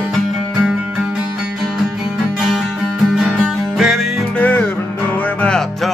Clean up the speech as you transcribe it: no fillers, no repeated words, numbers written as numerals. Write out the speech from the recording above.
Daddy, you'll never know about.